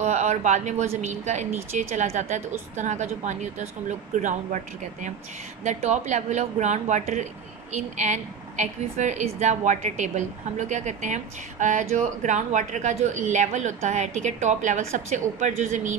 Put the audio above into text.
और बाद में वो ज़मीन का नीचे चला जाता है, तो उस तरह का जो पानी होता है उसको हम लोग ग्राउंड वाटर कहते हैं। The top level of ground water in an aquifer is the water table. हम लोग क्या करते हैं, जो ग्राउंड वाटर का जो लेवल होता है, ठीक है, टॉप लेवल सबसे ऊपर जो ज़मीन।